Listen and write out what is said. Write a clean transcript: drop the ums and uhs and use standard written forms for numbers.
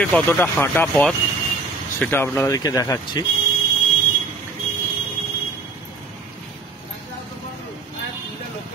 কতটা হাঁটা পথ সেটা আপনাদেরকে দেখাচ্ছি।